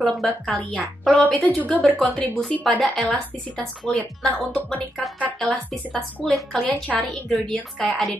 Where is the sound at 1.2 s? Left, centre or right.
Centre.